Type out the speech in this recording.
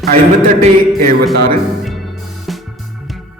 5876.